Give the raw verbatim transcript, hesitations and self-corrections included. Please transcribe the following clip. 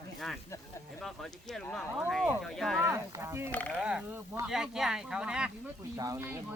นั่นเห็นบ่เขาจะเกี้ยลูกน้องเขาให้เจ้ายานะ เออ เคลียร์เคลียร์ให้เขานะ ตีมันไง.